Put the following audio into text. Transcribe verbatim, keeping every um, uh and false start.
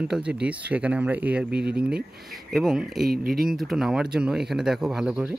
যে ডিস্ক, সেখানে আমরা এ আর বি রিডিং নিই এবং এই রিডিং দুটো নেওয়ার জন্য এখানে দেখো ভালো করে।